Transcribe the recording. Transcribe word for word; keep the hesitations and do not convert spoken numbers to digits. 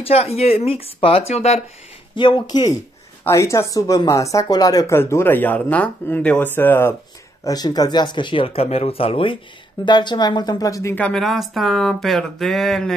Aici e mic spațiu, dar e ok. Aici sub masă, acolo are o căldură iarna, unde o să își încălzească și el cămeruța lui. Dar ce mai mult îmi place din camera asta, perdele.